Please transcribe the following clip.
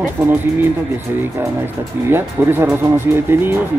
Conocimiento que se dedican a esta actividad, por esa razón han sido detenidos.